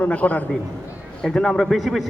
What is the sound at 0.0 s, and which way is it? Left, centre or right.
Speech, centre.